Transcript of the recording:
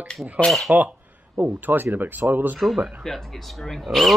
Oh, Ty's getting a bit excited with his drill bit. About to get screwing.